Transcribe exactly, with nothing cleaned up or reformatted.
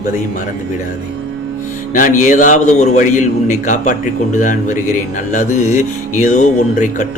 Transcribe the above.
என்பதையும் மறந்து விடாதே. நான் ஏதாவது ஒரு வழியில் உன்னை காப்பாற்றிக் கொண்டுதான் வருகிறேன். அல்லது ஏதோ ஒன்றை கற்று.